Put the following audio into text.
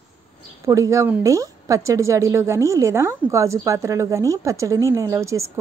పొడిగా ఉండే పచ్చడి జాడీలో కానీ లేదా గాజు పాత్రలో కానీ పచ్చడిని నిల్వ చేసుకో.